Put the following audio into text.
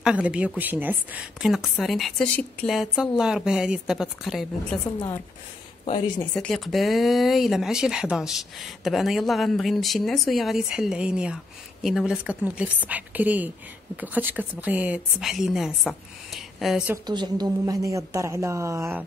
أغلبية كلشي نعس، بقينا قصارين حتى شي 3 الا ربع، هذه دابا تقريبا 3 الا ربع. واريج نعسات لي قبيلة مع شي 11. دابا أنا يلا غنبغي نمشي نعس وهي غادي تحل عينيها، لأن ولات كتنوض لي في الصباح بكري، ما بقاتش كتبغي تصبح لي ناعسه. Surtout عندهم هما هنايا الدار على.